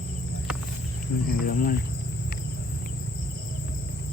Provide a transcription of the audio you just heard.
Laman.